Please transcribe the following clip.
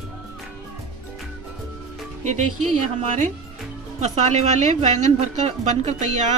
ये देखिए, ये हमारे मसाले वाले बैंगन भरकर बनकर तैयार।